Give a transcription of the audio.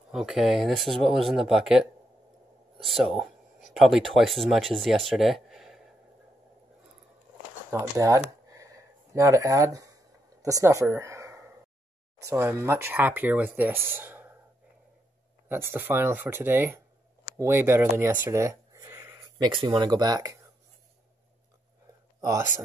Okay, this is what was in the bucket. So, probably twice as much as yesterday. Not bad. Now to add the snuffer. So I'm much happier with this. That's the final for today. Way better than yesterday. Makes me want to go back. Awesome.